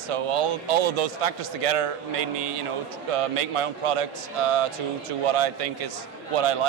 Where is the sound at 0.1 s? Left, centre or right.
Right.